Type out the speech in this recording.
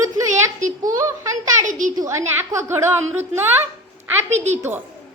અમૃતનું એક ટીપું હંતાડી દીધું અને આખો ઘડો અમૃતનો આપી દીધો.